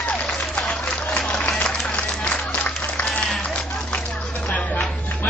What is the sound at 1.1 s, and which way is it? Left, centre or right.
Music, left.